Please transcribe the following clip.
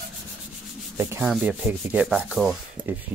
They can be a pig to get back off if